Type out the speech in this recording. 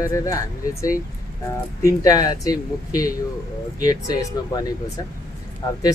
गरेर हामीले चाहिँ तिनवटा चाहिँ मुख्य यो गेट चाहिँ यसमा बनेको छ। अब।